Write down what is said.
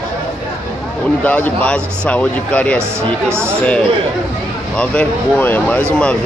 Unidade Básica de Saúde de Cariacica, sério. Uma vergonha, mais uma vez.